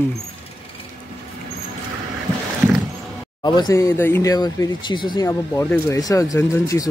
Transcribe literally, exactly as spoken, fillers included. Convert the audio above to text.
अब चाहिँ यता इन्डियामा फेरि चिसो चाहिँ अब बढ्दै गएछ, झन् झन् चिसो।